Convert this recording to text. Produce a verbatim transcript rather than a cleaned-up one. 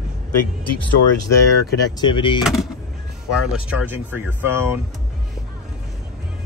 Big deep storage there, connectivity, wireless charging for your phone.